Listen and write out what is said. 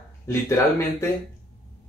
Literalmente.